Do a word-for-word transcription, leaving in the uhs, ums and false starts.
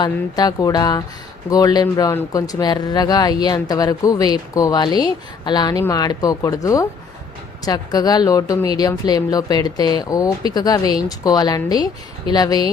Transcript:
అంతా కూడా golden brown, కొంచెం ఎర్రగా అయ్యేంత వరకు వేపుకోవాలి. అలా అని మాడిపోకూడదు. చక్కగా లో టు మీడియం ఫ్లేమ్లో పెడితే ఓపికగా వేయించుకోవాలండి. ఇలా వేయి.